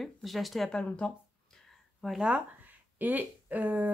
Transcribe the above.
Je l'ai acheté il n'y a pas longtemps. Voilà. Et